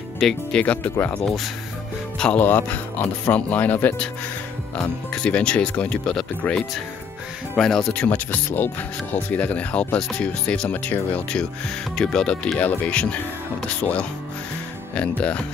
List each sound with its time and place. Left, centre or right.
0.2 s speech: centre
0.6 s speech: centre
1.2 s speech: centre
2.1 s speech: centre
2.4 s speech: left
5.1 s speech: centre
7.9 s speech: centre
8.5 s speech: left
9.9 s speech: centre